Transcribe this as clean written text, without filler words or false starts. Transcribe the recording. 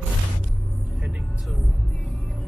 Heading to.